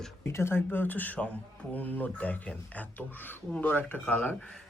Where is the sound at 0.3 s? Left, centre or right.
Left.